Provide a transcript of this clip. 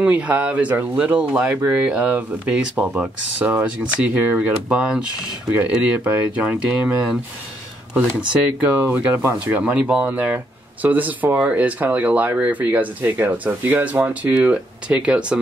We have is our little library of baseball books. So as you can see here, we got a bunch. We got Idiot by Johnny Damon, Jose Canseco. We got a bunch. We got Moneyball in there. So what this is for is kind of like a library for you guys to take out. So if you guys want to take out some